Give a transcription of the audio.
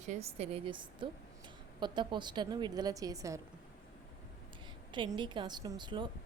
Wishes తెలియజేస్తూ కొత్త పోస్టర్ను విడుదల చేశారు. ట్రెండీ కాస్ట్యూమ్స్లో.